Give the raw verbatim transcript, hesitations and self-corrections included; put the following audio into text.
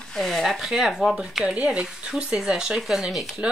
Euh, après avoir bricolé avec tous ces achats économiques-là,